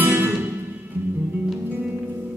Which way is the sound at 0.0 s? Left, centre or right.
Right.